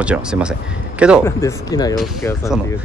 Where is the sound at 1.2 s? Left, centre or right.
Centre.